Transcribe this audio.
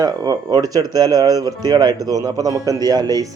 ഒടിച്ചെടുത്താൽ അത് വൃത്തികേടായിട്ട് തോന്നും. അപ്പോൾ നമുക്ക് എന്ത് ചെയ്യാം, ലേസ്.